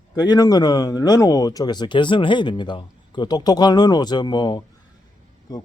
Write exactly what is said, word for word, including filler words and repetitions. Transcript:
그 이런 거는 르노 쪽에서 개선을 해야 됩니다. 그 똑똑한 르노 저 뭐. 그.